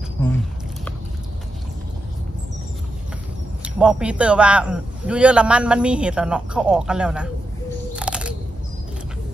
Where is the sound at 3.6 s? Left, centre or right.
Centre.